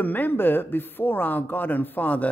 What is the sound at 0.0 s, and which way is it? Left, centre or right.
A man's voice, left.